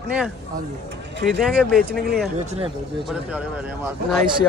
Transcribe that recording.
अपने हैं? हाँ जी। खरीदे हैं कि बेचने के लिए? बेचने पे, बेचने। नाइस।